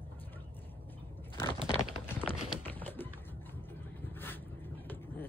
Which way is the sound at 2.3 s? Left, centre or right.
Centre.